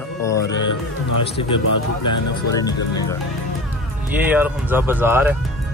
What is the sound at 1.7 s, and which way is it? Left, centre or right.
Speech, left.